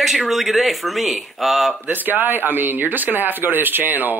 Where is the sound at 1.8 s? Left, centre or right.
Right.